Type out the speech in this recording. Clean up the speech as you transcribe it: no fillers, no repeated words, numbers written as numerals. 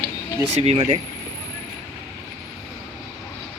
JCBमध्ये.